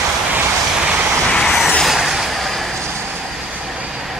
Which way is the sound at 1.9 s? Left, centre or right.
Centre.